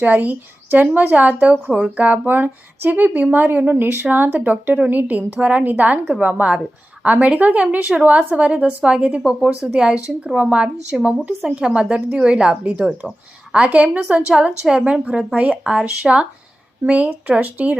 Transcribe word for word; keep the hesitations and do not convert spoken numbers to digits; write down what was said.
જન્મજાત ખોડખાંપણ જેવી બીમારીઓનું નિષ્ણાંત ડોક્ટરોની ટીમ દ્વારા નિદાન કરવામાં આવ્યું. આ મેડિકલ કેમ્પની શરૂઆત સવારે દસ વાગ્યાથી બપોર સુધી આયોજન કરવામાં આવ્યું, જેમાં મોટી સંખ્યામાં દર્દીઓએ લાભ લીધો હતો. આ કેમ્પનું સંચાલન ચેરમેન ભરતભાઈ આરશા મે ટ્રસ્ટી.